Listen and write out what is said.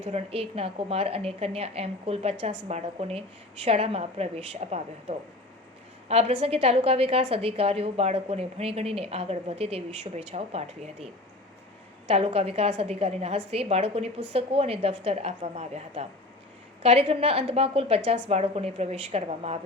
ધોરણ 1ના કુમાર અને કન્યા એમ કુલ 50 બાળકોને શાળામાં પ્રવેશ અપાવ્યો હતો. આ પ્રસંગે તાલુકા વિકાસ અધિકારીઓ બાળકોને ભણી ગણીને આગળ વધે તેવી શુભેચ્છાઓ પાઠવી હતી. તાલુકા વિકાસ અધિકારીના હસ્તે બાળકોને પુસ્તકો અને દફતર આપવામાં આવ્યા હતા. કાર્યક્રમના અંતમાં કુલ 50 બાળકોને પ્રવેશ કરવામાં આવ્યો.